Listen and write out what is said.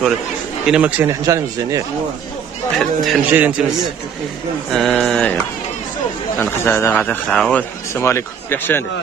Ina ma ksin iḥenjiren imeẓyanen, yak? Tiḥenjirin timeẓyanin. Aywa. Ad nexzar da ɣa daxel ɛawed. Ssalamu ɛlikum. Mliḥ cani?